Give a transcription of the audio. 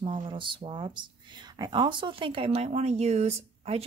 Small little swabs. I also think I might want to use,